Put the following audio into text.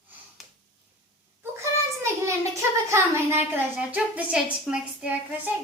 Bu karantina günlerinde köpek almayın arkadaşlar. Çok dışarı çıkmak istiyor arkadaşlar.